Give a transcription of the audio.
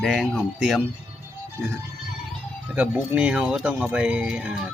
แดง หอมเตียมนะฮะ แล้วก็บุกนี่เฮาก็ต้องเอาไป